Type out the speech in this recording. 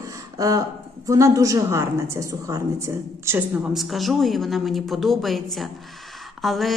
Вона дуже гарна, ця сухарниця, чесно вам скажу, і вона мені подобається. Але